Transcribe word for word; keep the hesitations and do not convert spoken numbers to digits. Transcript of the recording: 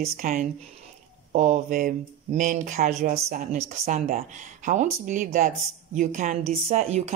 This kind of um, men casual sandal. I want to believe that you can decide you can.